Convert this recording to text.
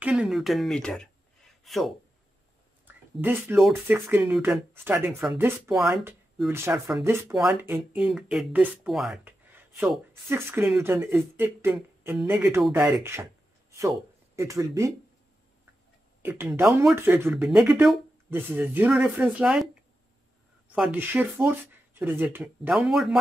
Kilonewton meter. So this load 6 kilonewton starting from this point, we will start from this point and end at this point. So 6 kilonewton is acting in negative direction. So it will be acting downward, so it will be negative. This is a zero reference line for the shear force. So it is acting downward.